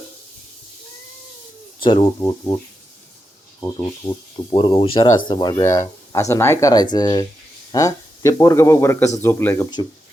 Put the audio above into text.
चल उठ उठ उठ उठ उठ उठ. तू पोरग हुशार असतं बाब्या, असं नाही करायचं. हां, ते पोरग बघ बरं कसं झोपलंय गपचूप.